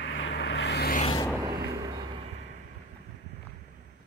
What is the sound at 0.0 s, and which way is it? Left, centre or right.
Vehicle, left.